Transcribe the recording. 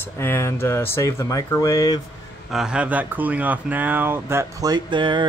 And save the microwave. Have that cooling off now. That plate there